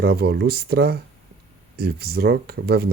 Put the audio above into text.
Prawo lustra i wzrok wewnętrzny.